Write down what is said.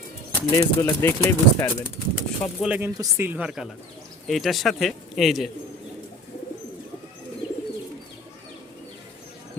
লেজগুলো দেখলেই বুঝতে পারবেন, সবগুলো কিন্তু সিলভার কালার। এইটার সাথে এই যে।